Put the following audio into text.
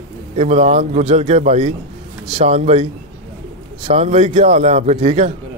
इमरान गुज्जर के भाई शान भाई। शान भाई, क्या हाल है आपके? ठीक है?